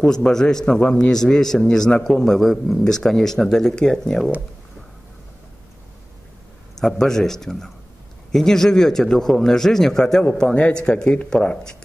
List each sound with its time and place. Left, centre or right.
0.0 s a man's voice: centre
6.8 s a man's voice: centre